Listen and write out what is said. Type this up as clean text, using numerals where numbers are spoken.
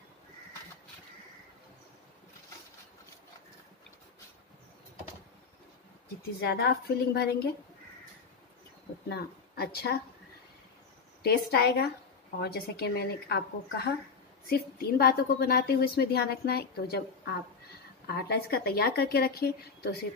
जितनी ज़्यादा आप फिलिंग भरेंगे उतना अच्छा टेस्ट आएगा। और जैसे कि मैंने आपको कहा, सिर्फ 3 बातों को बनाते हुए इसमें ध्यान रखना है। तो जब आप आटा इसका तैयार करके रखें तो उसे